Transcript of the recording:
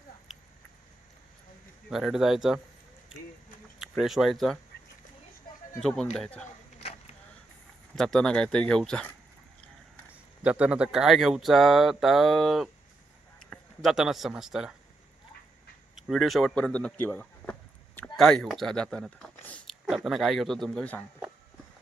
घरात जायचं, फ्रेश व्हायचं, झोपून जायचं. जाताना काहीतरी घेऊचा. जाताना तर काय घेऊचा तर जातानाच समजताना. व्हिडिओ शेवटपर्यंत नक्की बघा. काय घेऊचा जाताना, तर जाताना काय घेतो तुमका मी सांगतो.